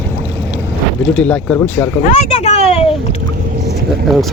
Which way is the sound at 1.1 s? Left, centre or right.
Centre.